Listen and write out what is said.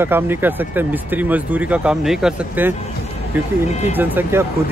का काम नहीं कर सकते, मिस्त्री मजदूरी का काम नहीं कर सकते हैं, क्योंकि इनकी जनसंख्या खुद।